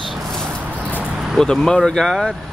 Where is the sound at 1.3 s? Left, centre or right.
Centre.